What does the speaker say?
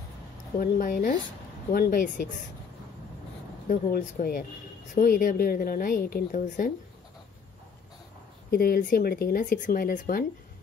1 minus 1 by 6 the whole square. So இது எப்படி எழுதலாம்னா 18,000. இது எல்சிஎம் எடுத்திங்கன்னா 6 மைனஸ் 1.